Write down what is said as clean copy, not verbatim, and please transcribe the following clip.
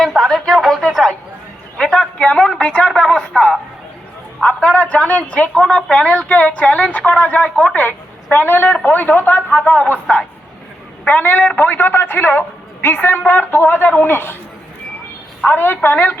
তাদেরকেও বলতে চাই, এটা কেমন বিচার ব্যবস্থা? আপনারা জানেন যে কোনো প্যানেলকে চ্যালেঞ্জ করা যায় কোর্টে প্যানেলের বৈধতা থাকা অবস্থায়। প্যানেলের বৈধতা ছিল ডিসেম্বর 2019, আর এই প্যানেল।